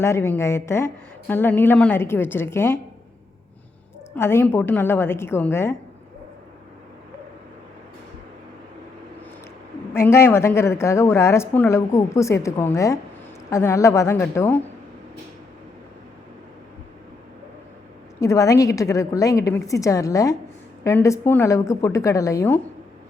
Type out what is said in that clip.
பல்லாரி வெங்காயத்தை நல்லா நீளமாக நறுக்கி வச்சுருக்கேன். அதையும் போட்டு நல்லா வதக்கிக்கோங்க. வெங்காயம் வதங்கிறதுக்காக ஒரு அரை ஸ்பூன் அளவுக்கு உப்பு சேர்த்துக்கோங்க. அது நல்லா வதங்கட்டும். இது வதங்கிக்கிட்டு இருக்கிறதுக்குள்ளே எங்கிட்ட மிக்சி ஜாரில் 2 ஸ்பூன் அளவுக்கு பொட்டுக்கடலையும்